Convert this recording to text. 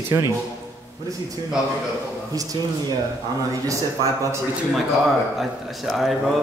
Tuning. What is he tuning? He's tuning the. I don't know. He just said $5 he could tune my car. I said, all right, bro.